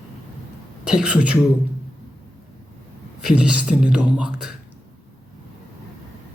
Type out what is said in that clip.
Tek suçu Filistinli doğmaktı.